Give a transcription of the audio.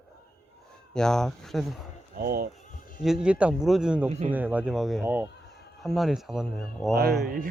야, 그래도 이게 딱 물어주는 덕분에 마지막에 한 마리 잡았네요. 와. 아유, 이게.